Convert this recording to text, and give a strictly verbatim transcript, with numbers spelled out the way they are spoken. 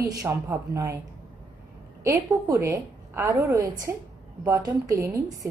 সম্ভব নয়। এ পুকুরে আরও রয়েছে বটম ক্লিনিং।